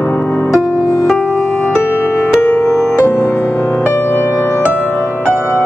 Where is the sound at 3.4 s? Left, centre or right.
Left.